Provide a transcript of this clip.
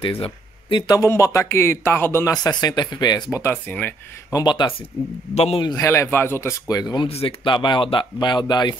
Então vamos botar que tá rodando a 60 FPS, botar assim, né? Vamos botar assim, vamos relevar as outras coisas. Vamos dizer que vai rodar em